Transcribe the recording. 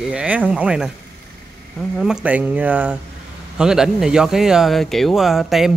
Rẻ hơn mẫu này nè. Nó mắc tiền hơn cái đỉnh này do cái kiểu tem.